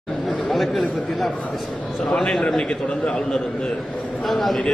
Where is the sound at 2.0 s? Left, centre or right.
Left.